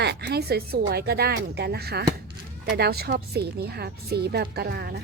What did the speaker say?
ให้สวยๆก็ได้เหมือนกันนะคะ แต่ดาวชอบสีนี้ค่ะ สีแบบกะลานะ